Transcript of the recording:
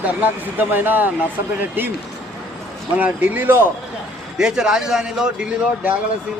ధర్నాకు సిద్ధమైన నర్సంపేట టీం మన ఢిల్లీలో, దేశ రాజధానిలో ఢిల్లీలో డ్యాగల.